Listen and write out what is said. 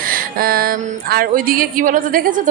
আর ওইদিকে কি বলতো, দেখেছো তো?